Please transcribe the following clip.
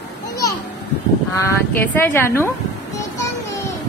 हाँ, कैसा है जानू?